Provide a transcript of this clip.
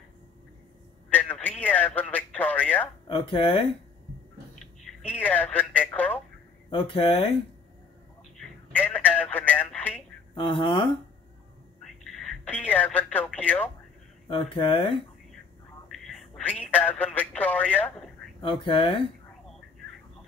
Then V as in Victoria. Okay. E as in Echo. Okay. N as in Nancy. Uh-huh. T as in Tokyo. Okay. V as in Victoria. Okay.